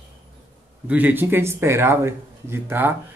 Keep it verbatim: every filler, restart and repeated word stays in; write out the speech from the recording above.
Do jeitinho que a gente esperava de estar.